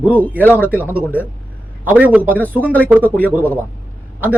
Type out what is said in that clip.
குரு ஏழாம் இடத்தில் அமர்ந்து கொண்டு அவரே உங்களுக்கு பார்த்தீங்கன்னா சுகங்களை கொடுக்கக்கூடிய குரு பகவான். அந்த